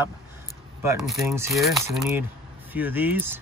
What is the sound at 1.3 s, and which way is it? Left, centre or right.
Speech, centre.